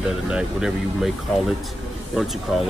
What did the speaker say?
Of the night, whatever you may call it, want to call